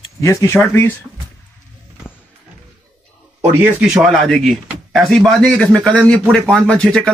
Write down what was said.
ये इसकी shirt piece और ये इसकी शॉल आ जाएगी। ऐसी बात नहीं है कि इसमें कलर नहीं है, पूरे 5-5 6-6।